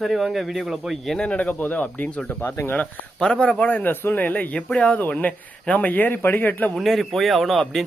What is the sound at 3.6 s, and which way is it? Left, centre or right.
Speech, left.